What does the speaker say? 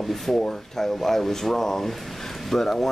Before, titled I Was Wrong, but I want